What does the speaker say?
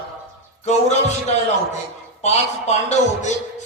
कौरव शिकायला होते, 5 पांडव होते.